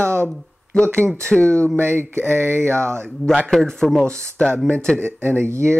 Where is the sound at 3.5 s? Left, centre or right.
Centre.